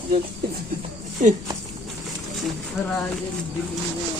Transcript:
Ryan, din.